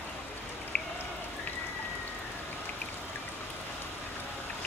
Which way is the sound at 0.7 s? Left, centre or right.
Left.